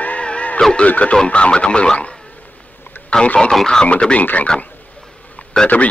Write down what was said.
เจ้าอืดกระโจนตามไปทางเบื้องหลัง ทั้งสองทำท่าเหมือนจะวิ่งแข่งกัน แต่จะวิ่ง